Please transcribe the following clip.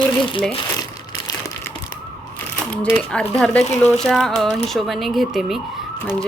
घेतले, म्हणजे अर्धा अर्धा किलोच्या हिशोबाने घेते मी. म्हणजे.